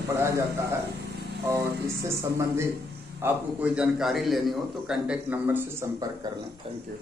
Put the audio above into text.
पढ़ाया जाता है और इससे संबंधित आपको कोई जानकारी लेनी हो तो कॉन्टैक्ट नंबर से संपर्क कर लें। Thank you.